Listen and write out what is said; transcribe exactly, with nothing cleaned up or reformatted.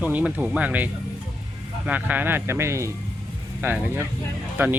ช่วงนี้มันถูกมากเลย ราคาน่าจะไม่ ต่างกันเยอะตอนนี้